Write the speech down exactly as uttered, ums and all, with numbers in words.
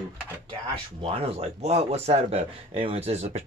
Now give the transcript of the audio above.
But dash one, I was like, what? What's that about? Anyways, it's a